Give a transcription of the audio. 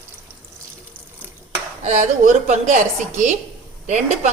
அதாவது ஒரு பங்கு அரிசிக்கு 2 பங்கு.